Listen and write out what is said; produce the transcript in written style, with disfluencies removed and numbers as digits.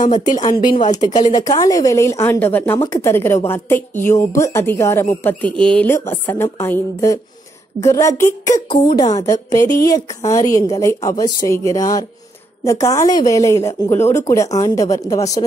நாமத்தில் அன்பின் வாழ்த்துக்கள். இந்த காலை வேளையில் ஆண்டவர் நமக்கு தருகிற வார்த்தை யோபு அதிகாரம் 37 வசனம் 5. கிரகிக்க கூடாத பெரிய காரியங்களை அவர் செய்கிறார். இந்த காலை வேளையில உங்களோடு கூட ஆண்டவர் இந்த வசன